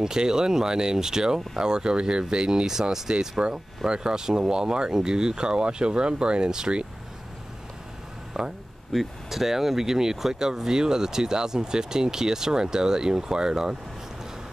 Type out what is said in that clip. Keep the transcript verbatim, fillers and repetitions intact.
Caitlin, my name's Joe. I work over here at Vaden Nissan of Statesboro, right across from the Walmart and Goo Goo Car Wash over on Brandon Street. All right. We, today I'm gonna be giving you a quick overview of the two thousand fifteen Kia Sorento that you inquired on.